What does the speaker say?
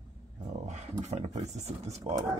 Oh, let me find a place to sit this bottle.